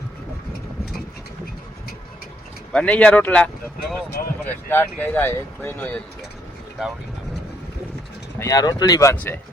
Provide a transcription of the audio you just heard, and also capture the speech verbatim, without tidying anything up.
બની ગયા રોટલા? સ્ટાર્ટ કર્યા, એક મહિનો એ તાવડીમાં. અહીંયા રોટલી બનશે.